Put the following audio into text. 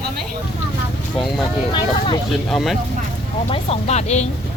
ของหมักกับลูกชิ้นเอาไหม อ๋อไม้2 บาทเอง